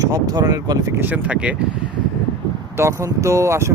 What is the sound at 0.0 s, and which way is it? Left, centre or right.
Speech, right.